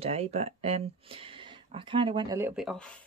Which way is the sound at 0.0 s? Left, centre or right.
Right.